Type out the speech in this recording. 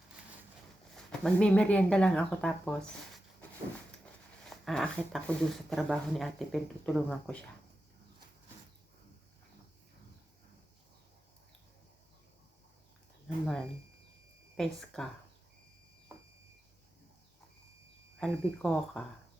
Magmimerienda lang ako tapos aakit ako dun sa trabaho ni Ate Pen. Tutulungan ko siya. Ito naman, pesca. Albikoka.